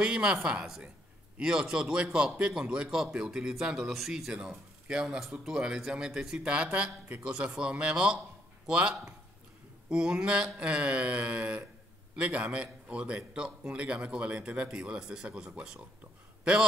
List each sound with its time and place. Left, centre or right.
0.0 s speech: centre
4.3 s speech: centre